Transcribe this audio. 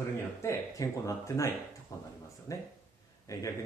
それによって健康になってないってことになりますよね。逆に。